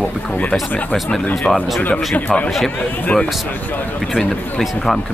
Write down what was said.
What we call the West Midlands Violence Reduction Partnership works between the Police and Crime